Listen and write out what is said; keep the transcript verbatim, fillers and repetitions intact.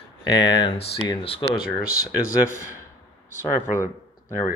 and see in disclosures, is if, sorry for the, there we